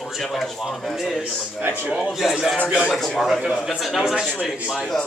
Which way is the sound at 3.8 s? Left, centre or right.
Centre.